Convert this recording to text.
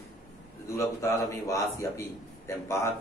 දූලා පුතාලා මේ වාසි අපි දැන් පහක්.